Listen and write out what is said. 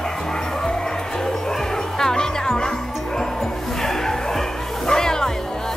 อ้าวนี่จะเอาละ ไม่อร่อยเลย